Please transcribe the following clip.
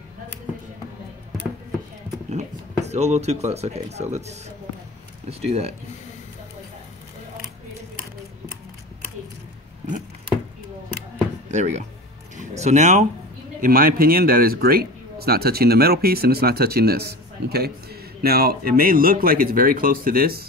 Nope, still a little too close. Okay, so let's do that. There we go. So now, in my opinion, that is great. It's not touching the metal piece and it's not touching this, okay? Now, it may look like it's very close to this.